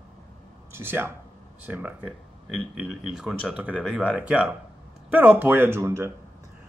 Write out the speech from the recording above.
Ci siamo, sembra che il concetto che deve arrivare è chiaro. Però poi aggiunge: